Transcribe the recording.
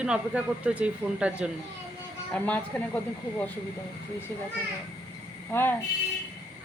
অপেক্ষা করতে হয়েছে এই ফোনটার জন্য, আর মাঝখানে কদিন খুব অসুবিধা হচ্ছে, এসে গেছে। হ্যাঁ।